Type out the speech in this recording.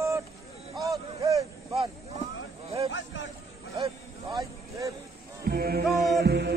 Left, left, right, left.